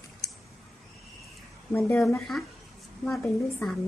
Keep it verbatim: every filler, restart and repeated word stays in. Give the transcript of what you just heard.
เหมือนเดิมนะคะ วาดเป็นรูปสาม